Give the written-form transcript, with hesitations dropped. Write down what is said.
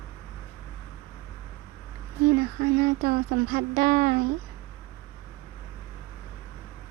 นี่นะคะหน้าจอสัมผัสได้